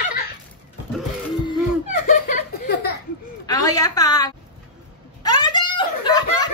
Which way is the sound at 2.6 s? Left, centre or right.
Left.